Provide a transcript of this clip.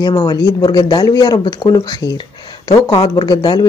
يا مواليد برج الدلو، يا رب تكونوا بخير. توقعات برج الدلو.